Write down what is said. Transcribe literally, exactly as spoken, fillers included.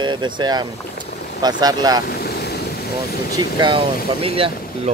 Desean pasarla con su chica o en familia, lo